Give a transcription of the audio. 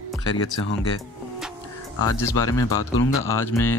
खैरियत से होंगे। आज जिस बारे में बात करूंगा, आज मैं